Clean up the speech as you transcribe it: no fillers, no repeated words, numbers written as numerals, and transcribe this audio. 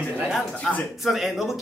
あ、すいません、のぶ。